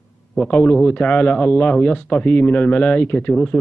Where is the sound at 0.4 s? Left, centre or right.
Centre.